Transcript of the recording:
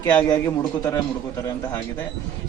ಆಗಿ ಆಗಿ ಮುಡುಕುತ್ತಾರೆ ಮುಡುಕುತ್ತಾರೆ ಅಂತ ಆಗಿದೆ.